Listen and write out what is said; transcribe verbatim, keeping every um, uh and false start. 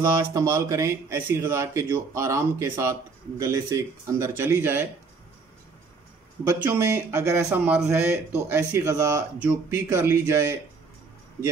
इस्तेमाल करें, ऐसी ग़िज़ा के जो आराम के साथ गले से अंदर चली जाए। बच्चों में अगर ऐसा मर्ज़ है तो ऐसी ग़िज़ा जो पी कर ली जाए।